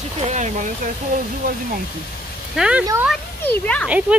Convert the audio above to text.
Animal, it's whole zoo was the monkey. Huh? No, the zebra. It was.